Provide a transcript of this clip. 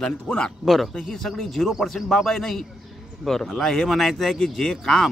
होणार. तर ही सगळी 0% बाब आहे नाही. मला हे म्हणायचं आहे की जे काम.